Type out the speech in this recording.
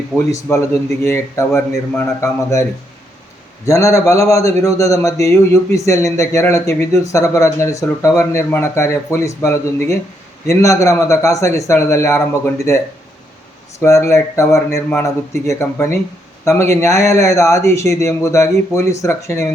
Police ಬಲದೊಂದಿಗೆ tower ನಿರ್ಮಾಣ ಕಾಮಗಾರಿ. ಜನರ ಬಲವಾದ ವಿರೋಧದ ಮಧ್ಯೆಯೂ ಯುಪಿಸಿಎಲ್ನಿಂದ ಕೇರಳಕ್ಕೆ ವಿದ್ಯುತ್ ಸರಬರಾಜು ನಡೆಸಲು ಟವರ್ ನಿರ್ಮಾಣ ಕಾರ್ಯ ಪೊಲೀಸ್ ಬಲದೊಂದಿಗೆ ಇನ್ನಾ ಗ್ರಾಮದ ಖಾಸಗಿ ಸ್ಥಳದಲ್ಲಿ ಆರಂಭಗೊಂಡಿದೆ. ಸ್ಕ್ವೇರ್ಲೈಟ್ ಟವರ್ ನಿರ್ಮಾಣ ಗುತ್ತಿಗೆ ಕಂಪನಿ ತಮಗೆ ನ್ಯಾಯಾಲಯದ ಆದೇಶ ಇದೆ ಎಂಬುದಾಗಿ ಪೊಲೀಸ್ ರಕ್ಷಣೆಯೊಂದಿಗೆ.